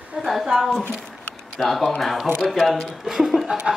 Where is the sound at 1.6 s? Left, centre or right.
Centre.